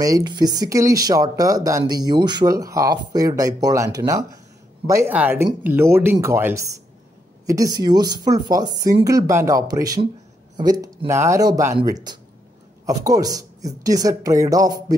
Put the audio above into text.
Made physically shorter than the usual half-wave dipole antenna by adding loading coils. It is useful for single band operation with narrow bandwidth. Of course, it is a trade-off.